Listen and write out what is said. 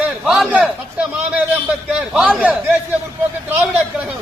வாழ்க! சட்ட மாமேதை அம்பேத்கர் வாழ்க! தேசிய முற்போக்கு திராவிட கழகம்.